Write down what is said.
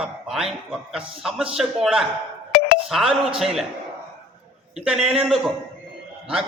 Point, ఒక్క సమస్య కూడా సాల్వ్ చేయలే. ఇంకా నేనెందుకు? నాకు.